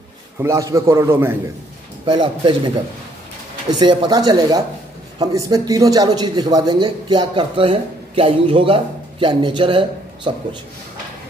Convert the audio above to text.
हम लास्ट में कोरल में आएंगे, पहला पेज मेकर। इससे यह पता चलेगा, हम इसमें तीनों चारों चीज़ लिखवा देंगे, क्या करते हैं, क्या यूज होगा, क्या नेचर है, सब कुछ।